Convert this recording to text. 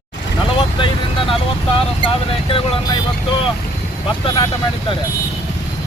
45ರಿಂದ 46 ಸಾವಿರ ಎಕರೆಗಳನ್ನು ಇವತ್ತು ಭತ್ತ ನಾಟ ಮಾಡಿದ್ದಾರೆ.